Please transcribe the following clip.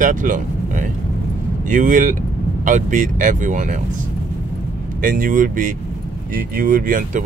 That loan, right? You will outbid everyone else, and you will be on top.